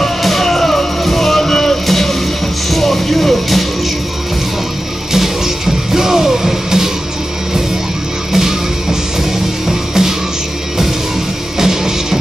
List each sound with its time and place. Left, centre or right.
0.2 s music: centre
5.9 s music: centre
8.3 s music: centre
9.7 s music: centre
11.5 s music: centre